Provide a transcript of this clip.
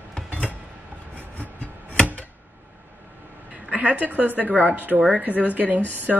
I had to close the garage door because it was getting so